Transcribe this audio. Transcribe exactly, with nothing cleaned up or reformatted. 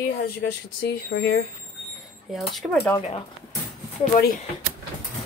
As you guys can see right here. Yeah, let's get my dog out. Here, buddy.